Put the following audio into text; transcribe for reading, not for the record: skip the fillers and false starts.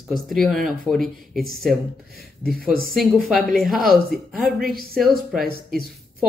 Because 340 87. For single family house, the average sales price is.